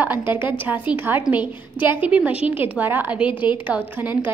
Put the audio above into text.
अंतर्गत झांसी घाट में JCB machine के द्वारा अवैध रेत का उत्खनन कर।